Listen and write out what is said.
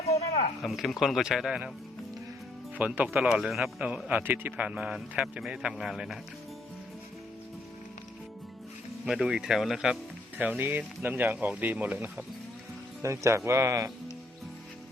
ความเข้มข้นก็ใช้ได้นะครับ ฝนตกตลอดเลยนะครับอาทิตย์ที่ผ่านมาแทบจะไม่ได้ทำงานเลยนะ มาดูอีกแถวนะครับ แถวนี้น้ำยางออกดีหมดเลยนะครับ เนื่องจากว่า